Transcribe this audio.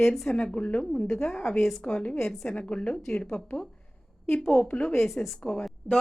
వేరుశెనగ గుళ్ళు ముందుగా అవి వేసుకోవాలి. వేరుశెనగ గుళ్ళు, జీడిపప్పు, ఈ పోపులు వేసేసుకోవాలి.